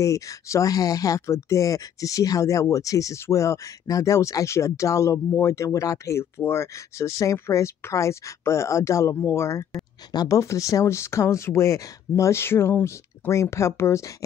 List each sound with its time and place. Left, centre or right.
0.0 s speech: left
13.3 s speech: left